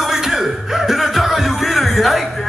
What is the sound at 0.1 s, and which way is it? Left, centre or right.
Music, centre.